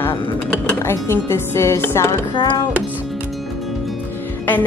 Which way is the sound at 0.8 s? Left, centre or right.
Left.